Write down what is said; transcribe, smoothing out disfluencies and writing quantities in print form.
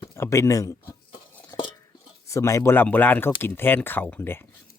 เอาไปนึ่ง สมัยโบราณโบราณเขากินแทนข้าวพุ้นเด้